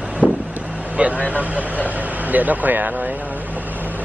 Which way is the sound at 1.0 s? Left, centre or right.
Right.